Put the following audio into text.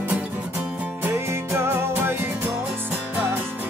Hey girl, where you going so fast?